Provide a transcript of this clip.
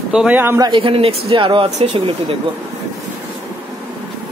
তো ভাইয়া আমরা এখানে নেক্সট যে আরো আছে সেগুলো একটু দেখবো।